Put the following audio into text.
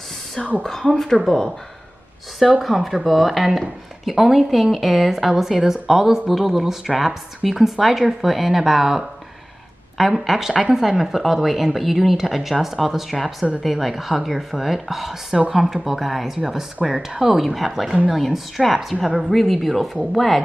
So comfortable, so comfortable. And the only thing is, I will say there's all those little, little straps. You can slide your foot in about, I can slide my foot all the way in, but you do need to adjust all the straps so that they like hug your foot. Oh, so comfortable, guys. You have a square toe, you have like a million straps, you have a really beautiful wedge.